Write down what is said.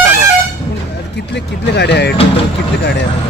चालू आसा. पूण कितले कितले गाडे आहे टोटल? कितले गाडे आहा?